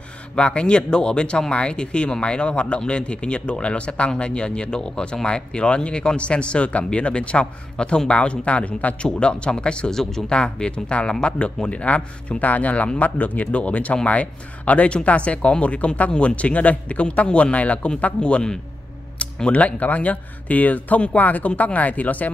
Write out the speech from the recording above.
Và cái nhiệt độ ở bên trong máy thì khi mà máy nó hoạt động lên thì cái nhiệt độ này nó sẽ tăng lên, nhiệt độ ở trong máy thì nó là những cái con sensor cảm biến ở bên trong, nó thông báo cho chúng ta để chúng ta chủ động trong cái cách sử dụng của chúng ta, vì chúng ta nắm bắt được nguồn điện áp, chúng ta nắm bắt được nhiệt độ ở bên trong máy. Ở đây chúng ta sẽ có một cái công tắc nguồn chính ở đây. Thì công tắc nguồn này là công tắc nguồn lệnh các bác nhé. Thì thông qua cái công tắc này thì nó sẽ